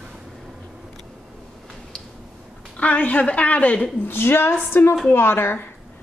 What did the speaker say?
I have added just enough water.